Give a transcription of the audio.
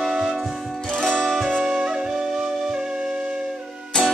(no speech)